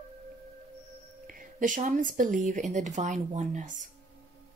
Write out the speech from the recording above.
The shamans believe in the divine oneness.